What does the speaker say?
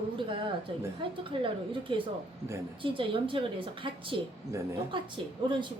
우리가 저기 네. 화이트 컬러로 이렇게 해서 네네. 진짜 염색을 해서 같이 네네. 똑같이 이런 식으로.